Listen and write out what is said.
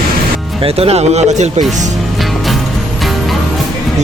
Ito na mga kachilpace.